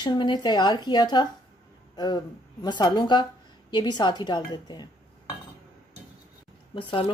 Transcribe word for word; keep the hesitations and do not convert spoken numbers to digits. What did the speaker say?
मैंने तैयार किया था आ, मसालों का, ये भी साथ ही डाल देते हैं। मसालों।